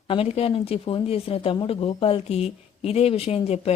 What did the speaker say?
America నుంచి phone చేసిన తమ్ముడు గోపాల్కి ఇదే విషయం చెప్పాడు.